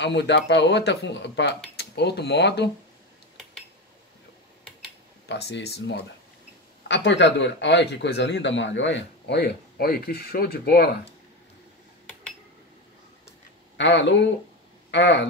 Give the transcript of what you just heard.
A mudar para outro modo. Passei esses modos. A portadora, olha que coisa linda, Mário. Olha, olha, olha que show de bola. Alô, alô.